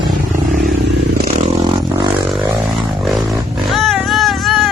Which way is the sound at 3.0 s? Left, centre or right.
Centre.